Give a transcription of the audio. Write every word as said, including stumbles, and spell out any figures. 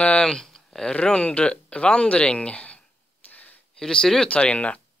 Rundvandring. Hur det ser ut här inne.